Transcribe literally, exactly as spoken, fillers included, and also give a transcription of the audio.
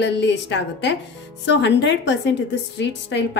ಅಲ್ಲಿ ಇಷ್ಟ ಆಗುತ್ತೆ. So hundred percent ಇದು ಸ್ಟ್ರೀಟ್ ಸ್ಟೈಲ್.